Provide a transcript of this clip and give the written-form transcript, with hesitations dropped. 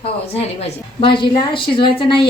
हो, झाली भाजी. भाजीला शिजवायचं नाही.